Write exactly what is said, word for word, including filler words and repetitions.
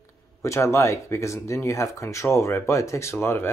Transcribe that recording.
which I like because then you have control over it, but it takes a lot of effort.